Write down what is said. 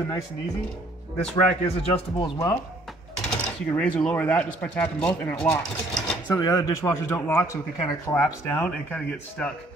Nice and easy. This rack is adjustable as well. So you can raise or lower that just by tapping both and it locks. Some of the other dishwashers don't lock, so it can kind of collapse down and kind of get stuck.